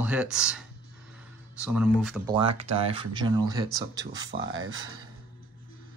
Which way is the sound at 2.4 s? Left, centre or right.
Centre.